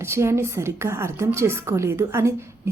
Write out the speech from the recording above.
పరిచయాన్ని సరిగ్గా అర్థం చేసుకోలేదు అని.